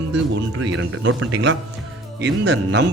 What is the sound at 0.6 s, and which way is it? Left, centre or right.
Speech, right.